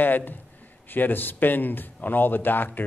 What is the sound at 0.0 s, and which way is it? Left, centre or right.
A man's voice, left.